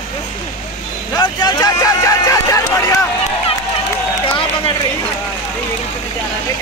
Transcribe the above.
चल चल चल चल चल चल चल, बढ़िया। कहाँ पकड़ रही है?